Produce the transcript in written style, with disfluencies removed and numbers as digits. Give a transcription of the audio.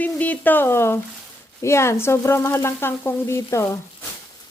Dito, oh. Yan, sobrang mahal ang kangkong dito.